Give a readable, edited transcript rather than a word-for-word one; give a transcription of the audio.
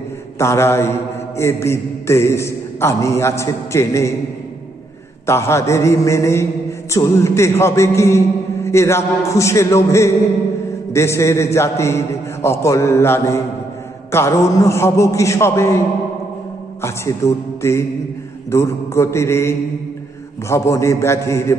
তারাই এ বিদ্বেষ আনিয়াছে টেনে। তাহাদেরই মেনে চলতে হবে কি এ রাক্ষুসে লোভে? দেশের জাতির অকল্যাণে কারণ হব কি সবে? আছে দুর্দিন দুর্গতি ঋণ, ভবনে ব্যাধির।